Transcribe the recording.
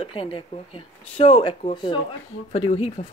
Plante agurk her. Så agurk hedder det. For det er jo helt.